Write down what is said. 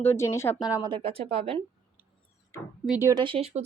জিনিস আপনারা আমাদের কাছে পাবেন। ভিডিওটা শেষ পর্যন্ত।